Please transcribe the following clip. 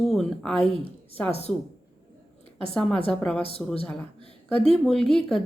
सून, आई, सासू असा माझा प्रवास सुरू झाला. कधी मुलगी, कधी.